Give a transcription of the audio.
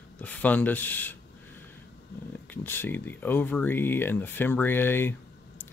The fundus. You can see the ovary and the fimbriae.